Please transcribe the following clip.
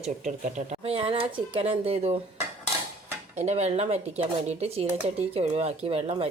ചുട്ടെടുക്കട്ടെ കേട്ടോ. അപ്പോൾ ഞാൻ ആ ചിക്കൻ എന്ത് ചെയ്തു, അതിന്റെ വെള്ളം വറ്റിക്കാൻ വേണ്ടിയിട്ട് ചീനച്ചട്ടിക്ക് ഒഴിവാക്കി വെള്ളം.